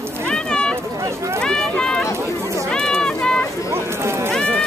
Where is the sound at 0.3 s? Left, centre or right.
Centre.